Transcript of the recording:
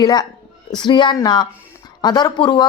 स्त्रियांना आदरपूर्वक.